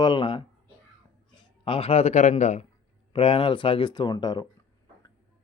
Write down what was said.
వలన ఆహ్లాదకరంగా ప్రయాణాలు సాగిస్తూ ఉంటారు.